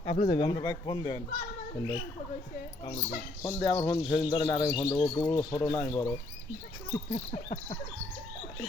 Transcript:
আপনি যাবেন? আমরা বাইক ফোন দেন। কোন ভাই? ফোন দিয়ে আমার ফোন সেদিন ধরেন আর আমি ফোন দেবো, ও ছোটো না আমি বড়।